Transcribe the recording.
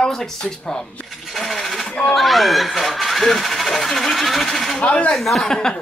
That was like 6 problems. Oh! How did I not hit?